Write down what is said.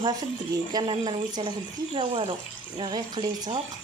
في الدقيق. أنا ما لويتها لا في الدقيق لا والو، غير قليتها.